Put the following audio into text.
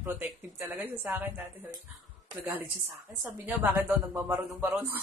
Protective talaga siya sa akin dati. Sabi niya, nagalit siya sa akin. Sabi niya, bakit daw nagmamarunong-marunong.